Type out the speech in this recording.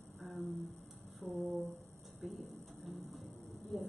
for to be in. And Yeah.